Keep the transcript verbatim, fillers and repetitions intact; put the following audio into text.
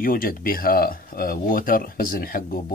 يوجد بها water، وزن حقه.